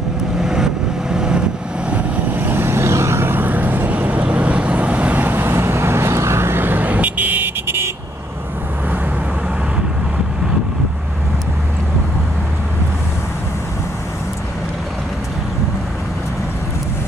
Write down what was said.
(no speech)